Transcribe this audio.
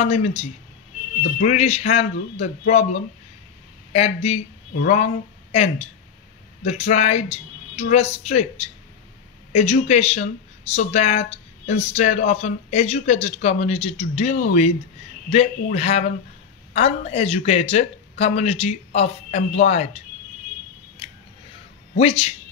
Unanimity. The British handled the problem at the wrong end. They tried to restrict education so that instead of an educated community to deal with, they would have an uneducated community of employed, which